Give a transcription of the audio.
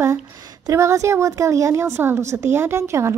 Terima kasih ya buat kalian yang selalu setia dan jangan